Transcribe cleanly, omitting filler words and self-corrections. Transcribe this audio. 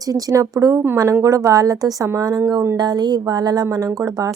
ఆలోచించినప్పుడు మనం కూడా వాళ్ళతో సమానంగా ఉండాలి, వాళ్ళలా మనం కూడా బాగా.